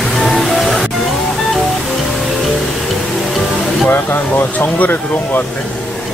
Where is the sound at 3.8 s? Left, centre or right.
Left.